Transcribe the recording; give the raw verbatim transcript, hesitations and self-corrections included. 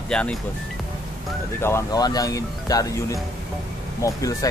Yani bos. Jadi kawan-kawan yang ingin cari unit mobil.